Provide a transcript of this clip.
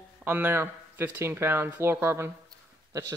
On there, 15-pound fluorocarbon. That's just